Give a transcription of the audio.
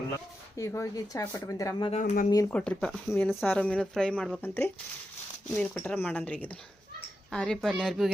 ಈಗ ಹೋಗಿ ಚಹಾ ಕೊಟ್ಟು ಬಂದಿರ ಅಮ್ಮಗ. ಅಮ್ಮ ಮೀನು ಕೊಟ್ರಿಪ್ಪ. ಮೀನು ಸಾರು, ಮೀನು ಫ್ರೈ ಮಾಡ್ಬೇಕಂತ್ರಿ. ಮೀನು ಕೊಟ್ರೆ ಮಾಡನ್ರಿ ಈಗ ಇದನ್ನು. ಆರಿಪ್ಪ ಅಲ್ಲಿ ಅರ್ಬಿ.